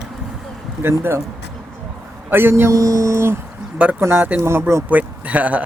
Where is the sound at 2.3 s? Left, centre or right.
Right.